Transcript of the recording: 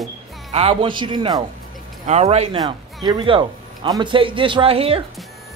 I want you to know. All right, now, here we go. I'm going to take this right here.